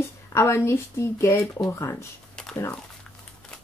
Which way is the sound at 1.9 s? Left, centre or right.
Centre.